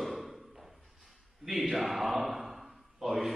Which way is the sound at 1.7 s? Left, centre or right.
Centre.